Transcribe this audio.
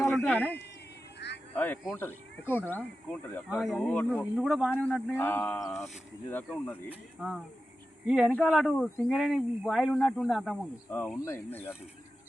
ఉంటుందా? ఎక్కువ ఉంటుంది. ఎక్కువ ఉంటుందా? ఎక్కువ ఉంటుంది. ఇల్లు కూడా బాగానే ఉన్నట్టున్నాయి. అటు కింది దాకా ఉన్నది. ఈ వెనకాల అటు సింగరేణి బాయిలు ఉన్నట్టుండే అంతకుముందు. ఉన్నాయి ఉన్నాయి అటు.